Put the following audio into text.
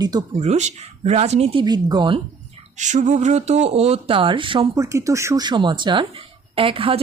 পুরুষ, রাজনীতিবিদগণ, শুভব্রত ও তার সম্পর্কিত সুসমাচার। 1000।